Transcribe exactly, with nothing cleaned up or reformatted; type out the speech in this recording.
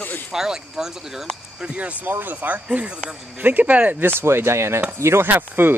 Fire like burns up the germs, but if you're in a small room with a fire, you kill the germs. You can do Think about it this way, Diana. You don't have food.